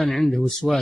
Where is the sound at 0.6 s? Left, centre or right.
Centre.